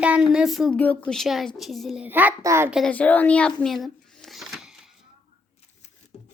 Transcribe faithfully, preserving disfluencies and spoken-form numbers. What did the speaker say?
Nasıl gökkuşağı çizilir? Hatta arkadaşlar, onu yapmayalım.